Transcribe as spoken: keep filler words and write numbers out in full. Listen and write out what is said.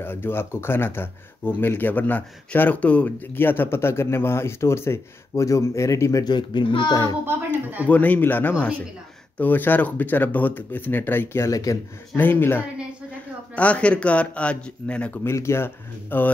जो आपको खाना था वो मिल गया, वरना शाहरुख तो गया था पता करने वहाँ स्टोर से, वो जो रेडीमेड जो एक मिलता है हाँ, वो, वो नहीं मिला ना वहाँ से। तो शाहरुख बेचारा बहुत इसने ट्राई किया लेकिन नहीं मिला। आखिरकार आज नैना को मिल गया और।